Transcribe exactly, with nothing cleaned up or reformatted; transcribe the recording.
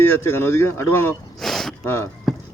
যাচ্ছে কেন ওদিকে? আটু ভাঙো। হ্যাঁ।